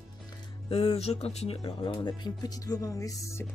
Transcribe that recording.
Je continue. Alors là, on a pris une petite gourmandise, c'est pour